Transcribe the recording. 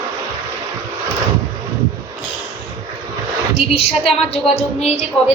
টিভির সাথে আমার যোগাযোগ নেই যে কবে।